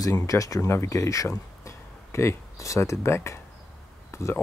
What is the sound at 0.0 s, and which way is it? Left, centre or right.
Speech, left.